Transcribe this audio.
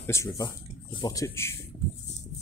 This river, the Bottich.